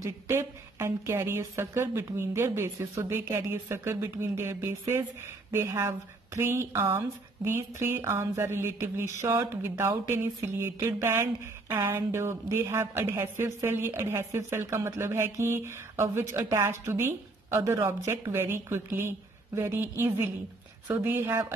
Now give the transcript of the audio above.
The tip and carry a sucker between their bases. So they carry a sucker between their bases. They have three arms. These three arms are relatively short without any ciliated band, and they have adhesive cell. ये adhesive cell का मतलब है कि which attach to the other object very quickly, very easily. So they have